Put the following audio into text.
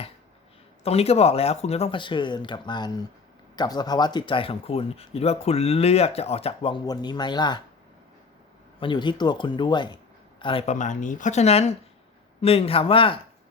ตรงนี้ก็บอกแล้วคุณก็ต้องเผชิญกับมัน กับสภาวะจิตใจของคุณ อยู่ที่ว่าคุณเลือกจะออกจากวังวนนี้ไหมล่ะ มันอยู่ที่ตัวคุณด้วย อะไรประมาณนี้ เพราะฉะนั้น หนึ่งถามว่า